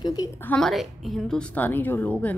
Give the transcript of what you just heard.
क्योंकि हमारे हिंदुस्तानी जो लोग हैं।